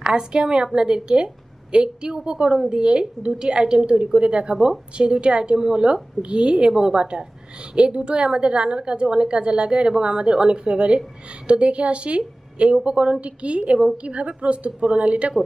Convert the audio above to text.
আজকে আমি আপনাদেরকে একটি উপকরণ দিয়েই দুটি আইটেম তৈরি করে দেখাবো। সেই দুটি আইটেম হলো ঘি এবং বাটার। এই দুটোই আমাদের রান্নার কাজে অনেক কাজে লাগে এবং আমাদের অনেক ফেভারিট। তো দেখে আসি এই উপকরণটি কি এবং কিভাবে প্রস্তুত প্রণালীটা করতে।